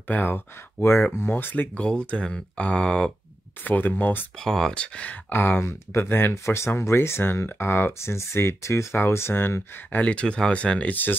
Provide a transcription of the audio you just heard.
Bell were mostly golden for the most part. But then for some reason, since the 2000, early 2000, it's just